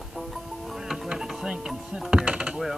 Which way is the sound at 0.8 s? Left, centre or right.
Centre.